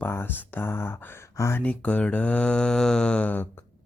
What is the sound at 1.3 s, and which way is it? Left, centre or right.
Speech, left.